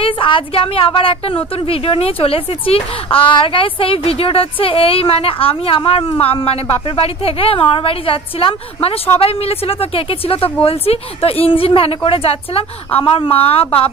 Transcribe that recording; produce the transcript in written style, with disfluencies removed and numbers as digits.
আজকে আমি আবার একটা নতুন ভিডিও নিয়ে চলে এসেছি। আর গাইস সেই ভিডিওটা হচ্ছে এই, মানে আমি আমার মানে বাপের বাড়ি থেকে মামার বাড়ি যাচ্ছিলাম, মানে সবাই মিলেছিল, তো কে কে ছিল তো বলছি। তো ইঞ্জিন ভ্যানে করে যাচ্ছিলাম, আমার মা বাবা।